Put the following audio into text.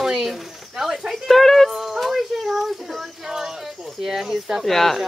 No, it's right there. There it is. Holy shit, holy shit, holy shit, holy shit. Yeah, he's definitely. Yeah.